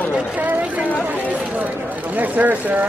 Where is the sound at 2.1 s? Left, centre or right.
Right.